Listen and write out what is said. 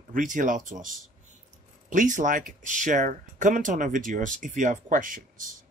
Retail Outsource. Please like, share, comment on our videos if you have questions.